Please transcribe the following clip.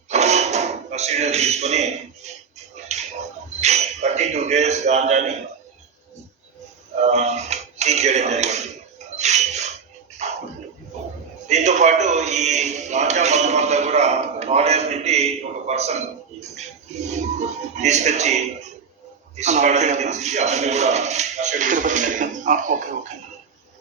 కస్టడీలో తీసుకొని 32 kgs గాంజాని seize చేయడం జరిగింది. దీంతో పాటు ఈ గాంజా మొత్తం అంతా కూడా పాడేరు నుండి ఒక పర్సన్ తీసుకొచ్చి ఇస్తున్నాడని తెలిసింది. అతన్ని కూడా కస్టడీ తీసుకోవడం జరిగింది. Okay okay.